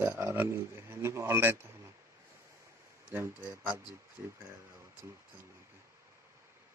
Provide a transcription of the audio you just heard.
Aro ni je haino online thangna. Jemte PUBG, Free Fire rok thwng thangna.